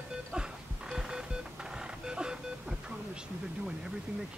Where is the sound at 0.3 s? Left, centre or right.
Centre.